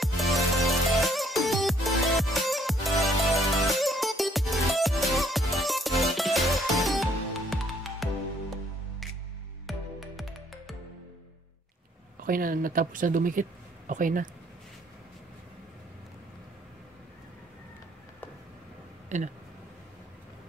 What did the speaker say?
Okay na, natapos na dumikit. Okay na. Ayan na.